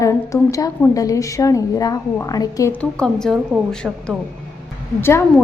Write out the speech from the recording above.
तुमच्या कुंडलीत शनी, राहू आणि केतू कमजोर होऊ शकतो, ज्यामुळे.